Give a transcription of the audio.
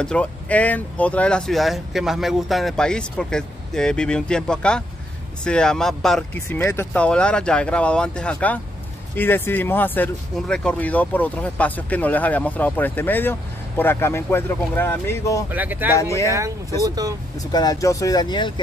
Encuentro en otra de las ciudades que más me gustan en el país porque viví un tiempo acá. Se llama Barquisimeto, Estado Lara. Ya he grabado antes acá y decidimos hacer un recorrido por otros espacios que no les había mostrado por este medio. Por acá me encuentro con un gran amigo. Hola, ¿qué tal? Daniel, ¿Cómo están? Mucho gusto. De su canal Yo Soy Daniel, que